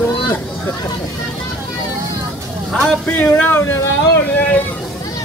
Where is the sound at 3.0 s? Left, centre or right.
Left.